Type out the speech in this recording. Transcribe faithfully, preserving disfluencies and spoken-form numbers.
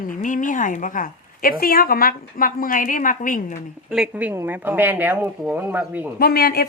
นี่มีมีให้บ่ค่ะ เอฟ ซี เฮาก็มักมักเมื่อยเด้มักวิ่งแล้วนี่ เลขวิ่งไหมพ่อ แม่นแล้วหมูตัวมันมักวิ่ง บ่แม่น